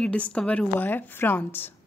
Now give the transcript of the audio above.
Discover हुआ है France.